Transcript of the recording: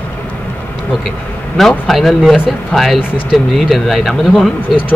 ওকে, নাও finally আছে file system read and write. আমরা যখন